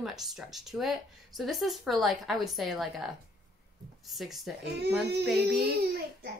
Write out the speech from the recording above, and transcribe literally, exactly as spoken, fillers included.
Much stretch to it. So this is for like, I would say like a six to eight month baby.